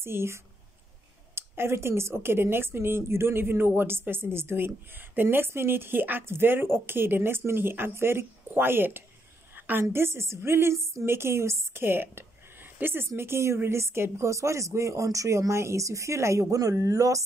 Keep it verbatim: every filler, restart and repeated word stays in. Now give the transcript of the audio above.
If everything is okay, the next minute you don't even know what this person is doing. The next minute he acts very okay. The next minute he acts very quiet. And this is really making you scared. This is making you really scared because what is going on through your mind is you feel like you're going to lose.